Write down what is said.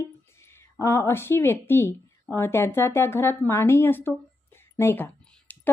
अशी व्यक्ती त्यांचा त्या घरात मानही असतो, नाही का?